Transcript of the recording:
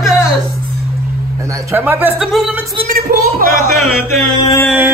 Best. And I try my best to move them into the mini pool. Dun, dun, dun.